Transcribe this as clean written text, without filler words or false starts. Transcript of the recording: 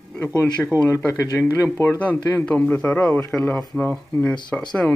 Ikun xikun il-packaging, l-importanti intom li taraw, għax kelli ħafna nies saqsew.